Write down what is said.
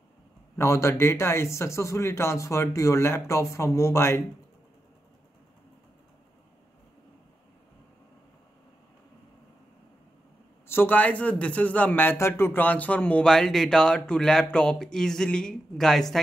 Now the data is successfully transferred to your laptop from mobile. So guys, this is the method to transfer mobile data to laptop easily. Guys, thank